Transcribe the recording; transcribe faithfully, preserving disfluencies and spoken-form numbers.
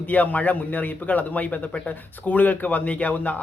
പുതിയ മഴ മുന്നറിയിപ്പുകൾ, അതുമായി ബന്ധപ്പെട്ട് സ്കൂളുകൾക്ക് വന്നേക്കാവുന്ന.